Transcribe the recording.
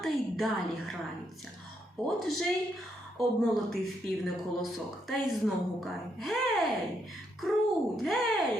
Та й далі граються. От вже й обмолотив півник колосок та й знов гукає: "Гей, круть, гей!"